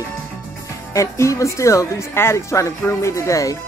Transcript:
And even still, these addicts trying to groom me today.